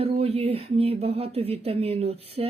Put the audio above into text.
Рої в ній багато вітаміну С.